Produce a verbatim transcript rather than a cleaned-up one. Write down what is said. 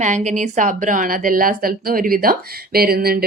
Manganese അഭ്രമാണ്. അതെല്ലാ സ്ഥലത്തും ഒരുവിധം വരുന്നുണ്ട്.